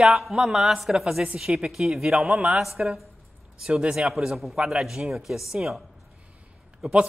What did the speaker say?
Uma máscara, fazer esse shape aqui virar uma máscara. Se eu desenhar, por exemplo, um quadradinho aqui assim, ó. Eu posso